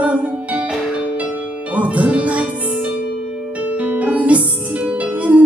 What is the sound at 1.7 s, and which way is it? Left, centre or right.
Music, right.